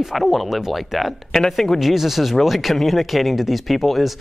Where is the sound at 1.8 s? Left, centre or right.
Centre.